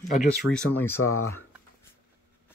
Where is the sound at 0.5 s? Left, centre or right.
Centre.